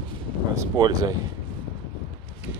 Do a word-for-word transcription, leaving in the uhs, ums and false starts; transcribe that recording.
С пользой.